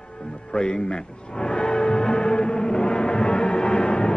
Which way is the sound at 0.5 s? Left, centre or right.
Left.